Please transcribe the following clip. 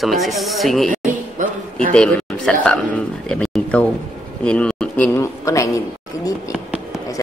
Xong mình sẽ suy nghĩ đi tìm sản phẩm để mình tô. Nhìn con này nhìn cái đít nhỉ. Sản